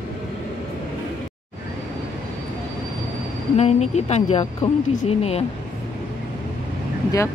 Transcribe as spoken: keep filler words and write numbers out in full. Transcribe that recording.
Nah, ini kita jagong di sini ya.